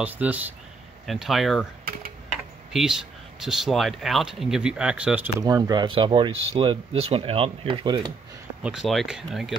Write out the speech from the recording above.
This entire piece to slide out and give you access to the worm drive. So I've already slid this one out. Here's what it looks like. I guess.